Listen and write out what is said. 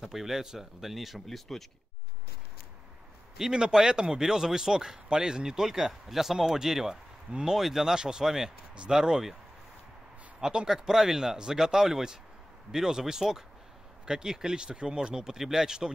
Появляются в дальнейшем листочки. Именно поэтому березовый сок полезен не только для самого дерева, но и для нашего с вами здоровья. О том, как правильно заготавливать березовый сок, в каких количествах его можно употреблять, что в